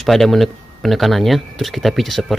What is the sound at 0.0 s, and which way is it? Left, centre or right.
Speech, centre.